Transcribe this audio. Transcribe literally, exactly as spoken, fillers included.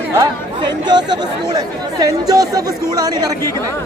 Saint Joseph school, saint Joseph സ്കൂളാണ് ഇത് ഇറക്കിയിരിക്കുന്നത്.